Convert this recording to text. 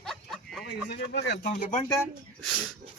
बाबा, हे सगळे बघायला थांबले बंट्या.